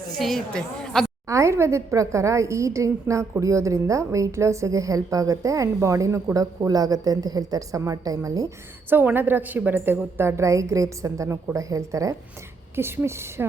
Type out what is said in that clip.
ಸೀತೆ. ಆಯುರ್ವೇದದ ಪ್ರಕಾರ ಈ ಡ್ರಿಂಕ್ನ ಕುಡಿಯೋದ್ರಿಂದ ವೆಯ್ಟ್ ಲಾಸಿಗೆ ಹೆಲ್ಪ್ ಆಗುತ್ತೆ ಆ್ಯಂಡ್ ಬಾಡಿನೂ ಕೂಡ ಕೂಲ್ ಆಗುತ್ತೆ ಅಂತ ಹೇಳ್ತಾರೆ ಸಮ್ಮರ್ ಟೈಮಲ್ಲಿ. ಸೊ ಒಣದ್ರಾಕ್ಷಿ ಬರುತ್ತೆ ಗೊತ್ತಾ, ಡ್ರೈ ಗ್ರೇಪ್ಸ್ ಅಂತಲೂ ಕೂಡ ಹೇಳ್ತಾರೆ. ಕಿಶ್ಮಿಶ್.